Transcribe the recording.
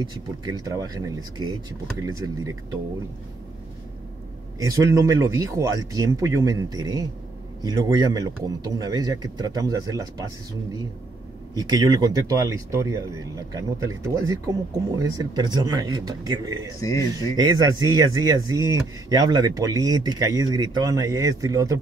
Y porque él trabaja en el sketch y porque él es el director. Eso él no me lo dijo, al tiempo yo me enteré. Y luego ella me lo contó una vez, ya que tratamos de hacer las paces un día. Y que yo le conté toda la historia de la canuta. Le dije, te voy a decir cómo es el personaje para que veas. Sí, sí. Es así, así, así. Y habla de política y es gritona y esto y lo otro.